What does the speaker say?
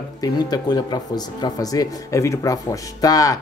Tem muita coisa pra fazer, é vídeo pra postar.